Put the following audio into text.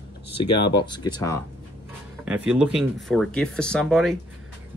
Cigar box guitar. Now, if you're looking for a gift for somebody,